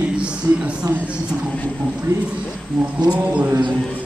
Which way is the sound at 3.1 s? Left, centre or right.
Centre.